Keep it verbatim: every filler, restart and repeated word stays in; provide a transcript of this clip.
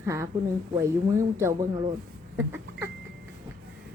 ขาผู้หนึ่งป่วยอยู่มือเจ้าเบิ่งเอาโลด